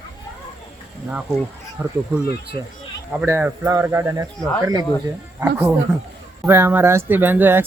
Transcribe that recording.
આખું ફરતું ખુલ્લું જ છે. આપણે flower garden explore કરી લીધું છે આખું. ભાઈ, અમારા હસ્તી બેન જો.